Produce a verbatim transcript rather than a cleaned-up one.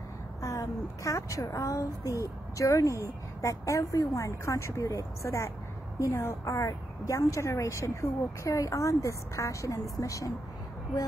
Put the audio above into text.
Um, capture all the journey that everyone contributed so that, you know, our young generation who will carry on this passion and this mission will.